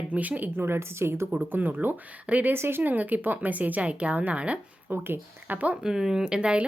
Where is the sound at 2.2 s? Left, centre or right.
Right.